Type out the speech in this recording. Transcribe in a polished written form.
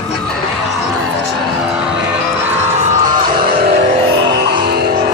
(no speech)